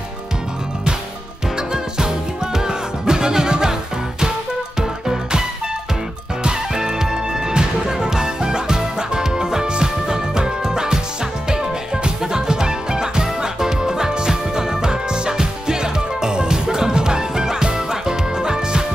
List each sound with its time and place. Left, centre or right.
1.7 s music: right
4.7 s music: right
6.7 s music: right